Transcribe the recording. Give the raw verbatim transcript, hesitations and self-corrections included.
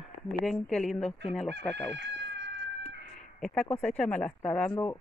Miren qué lindos tienen los cacaos. Esta cosecha me la está dando.